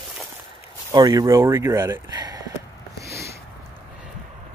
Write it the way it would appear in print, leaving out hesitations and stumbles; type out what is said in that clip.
or you will regret it.